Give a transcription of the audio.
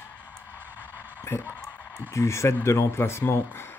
Mais du fait de l'emplacement